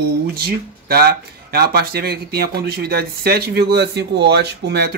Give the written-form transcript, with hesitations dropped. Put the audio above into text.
Gold, tá? É uma pasta térmica que tem a condutividade de 7,5 watts por metro.